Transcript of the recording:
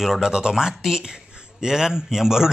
Roda toto mati, ya kan? Yang baru.